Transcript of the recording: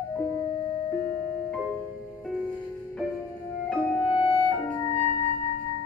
(no speech)